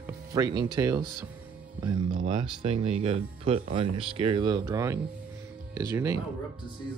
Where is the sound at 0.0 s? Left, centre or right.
Centre.